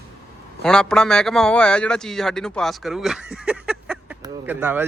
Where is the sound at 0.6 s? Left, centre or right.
Centre.